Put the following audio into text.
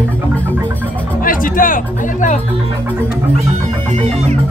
Ayo, Cita, ayo, Cita.